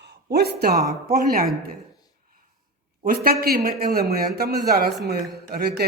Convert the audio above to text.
Ось так, погляньте. Ось такими елементами зараз ми ретельно.